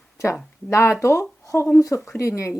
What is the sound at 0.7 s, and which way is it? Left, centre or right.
Speech, left.